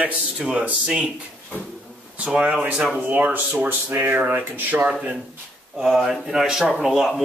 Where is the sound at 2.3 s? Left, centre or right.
Centre; by 4.9 s right.